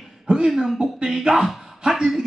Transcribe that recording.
여기 있는 목댕이가 한.